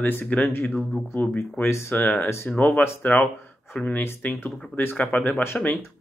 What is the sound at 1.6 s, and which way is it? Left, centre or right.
Speech, left.